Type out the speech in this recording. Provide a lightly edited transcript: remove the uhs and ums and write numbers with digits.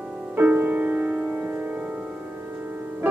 (no speech)